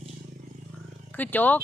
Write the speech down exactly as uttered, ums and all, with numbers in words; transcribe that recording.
คือโจ๊ก.